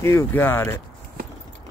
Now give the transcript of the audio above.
You got it.